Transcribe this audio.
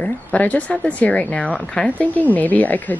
But I just have this here right now. I'm kind of thinking maybe I could